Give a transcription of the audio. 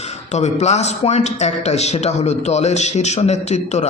তবে plus point একটাই, সেটা হলো দলের শীর্ষ নেতৃত্ব।